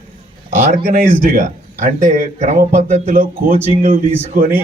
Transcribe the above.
ఆర్గనైజ్డ్గా అంటే క్రమ పద్ధతిలో కోచింగ్లు తీసుకొని.